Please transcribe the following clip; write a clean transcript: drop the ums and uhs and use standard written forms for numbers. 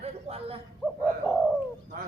ได้ทุกวันเลย ได้